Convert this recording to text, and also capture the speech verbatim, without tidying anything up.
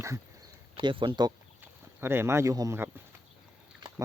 เที่ยฝนตก พอได้มาอยู่ห่มครับ